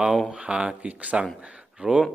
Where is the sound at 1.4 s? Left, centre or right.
Right.